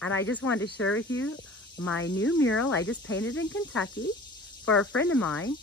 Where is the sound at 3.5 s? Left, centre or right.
Centre.